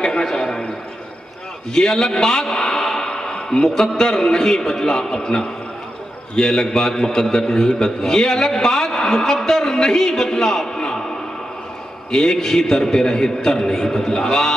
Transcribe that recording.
कहना चाह रहा हूँ, ये अलग बात मुकद्दर नहीं बदला अपना, ये अलग बात मुकद्दर नहीं बदला, ये अलग बात मुकद्दर नहीं बदला अपना, एक ही दर पे रहे दर नहीं बदला।